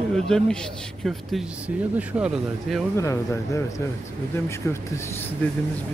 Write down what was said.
Ödemiş köftecisi ya da şu aradaydı ya o bir aradaydı, evet. Ödemiş köftecisi dediğimiz bir